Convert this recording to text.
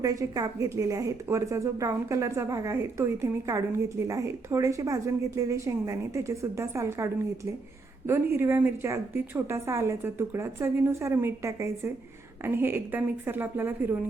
खोबऱ्याचे काप घेतलेले आहेत. वरचा जो ब्राऊन कलरचा भाग आहे तो इथे मी काढून घेतलेला आहे. थोडेसे भाजून घेतलेले शेंगदाणे, त्याचे सुद्धा साल काढून घेतले. 2 हिरव्या मिरच्या, अगदी छोटासा आल्याचा तुकडा, चवीनुसार मीठ टाकायचे आणि हे एकदा मिक्सरला आपल्याला फिरवून.